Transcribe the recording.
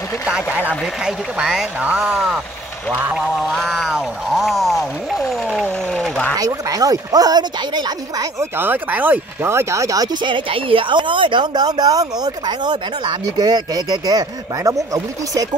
Chúng ta chạy làm việc hay chưa các bạn? Đó. Wow, wow, wow, wow. Đó. Wow, hay quá các bạn ơi. Ôi, nó chạy đây làm gì các bạn? Ôi trời ơi các bạn ơi. Trời ơi, trời ơi, trời ơi, chiếc xe này chạy gì vậy? Ôi, đơn, đơn, đơn. Ôi các bạn ơi, bạn nó làm gì kìa, kìa, kìa, kìa. Bạn đó muốn đụng cái chiếc xe.